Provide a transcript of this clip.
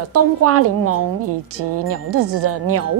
冬瓜柠檬以及鸟日子的鸟。